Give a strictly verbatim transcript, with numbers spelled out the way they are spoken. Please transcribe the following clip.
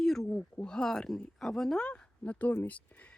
Руку, гарний. А вона натомість.